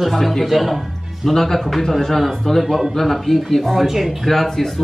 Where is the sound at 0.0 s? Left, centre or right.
Centre.